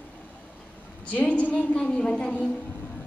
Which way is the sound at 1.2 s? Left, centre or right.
Left.